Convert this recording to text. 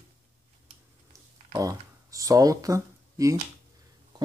Ó, solta e